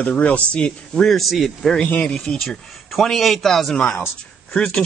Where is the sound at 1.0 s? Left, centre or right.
Centre.